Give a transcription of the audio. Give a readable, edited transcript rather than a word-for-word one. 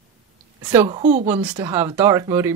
So who wants to have dark moody